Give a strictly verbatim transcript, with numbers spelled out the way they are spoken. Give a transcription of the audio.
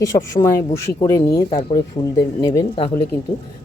সবসময় বুশি করে নিয়ে তারপরে ফুল নেবেন, তাহলে কিন্তু।